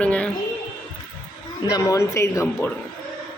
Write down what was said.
இந்த one side come போடுங்க.